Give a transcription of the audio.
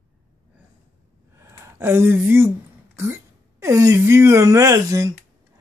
And if you imagine.